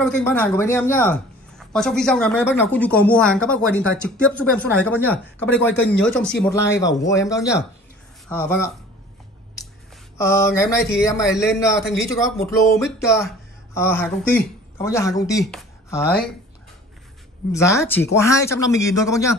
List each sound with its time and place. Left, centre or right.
0.0 s speech: centre
10.1 s speech: centre
11.1 s speech: centre
17.5 s speech: centre